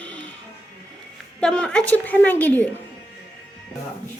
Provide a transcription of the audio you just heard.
Ben bunu açıp hemen geliyorum.